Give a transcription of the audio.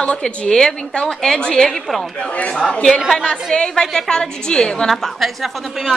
Falou que é Diego, então é Diego e pronto. Que ele vai nascer e vai ter cara de Diego, Ana Paula. Peraí, tirar foto pra.